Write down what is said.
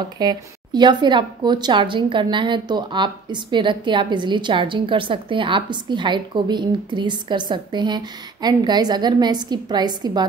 है या फिर आपको चार्जिंग करना है तो आप इस पे रख के आप इजीली चार्जिंग कर सकते हैं। आप इसकी हाइट को भी इंक्रीज़ कर सकते हैं। एंड गाइज अगर मैं इसकी प्राइस की बात